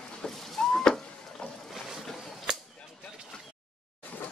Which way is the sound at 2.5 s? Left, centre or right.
Centre.